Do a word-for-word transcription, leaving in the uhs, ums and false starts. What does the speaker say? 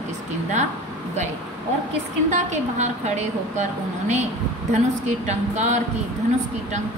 किष्किंधा गए और किष्किंधा के बाहर खड़े होकर उन्होंने धनुष की टंकार की, धनुष की टंकार।